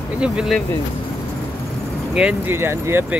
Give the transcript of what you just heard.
Can you believe this? Ngendima nje.